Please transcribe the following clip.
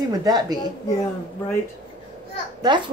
Would that be? Yeah, right. That's